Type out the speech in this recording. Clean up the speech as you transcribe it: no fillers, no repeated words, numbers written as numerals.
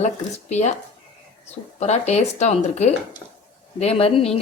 நல்லா கிறிஸ்பியாக சூப்பராக டேஸ்ட்டாக வந்திருக்கு. இதே மாதிரி நீங்கள்.